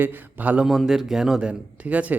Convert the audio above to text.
ভালো মন্দের জ্ঞানও দেন, ঠিক আছে।